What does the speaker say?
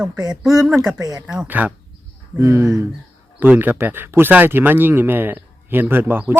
ต้องแปดปืนมันก็แปดเอา ครับ แม่ว่านะ ปืนกับแปดผู้ชายที่มายิงนี่แม่เห็นเพิ่นบ่ผู้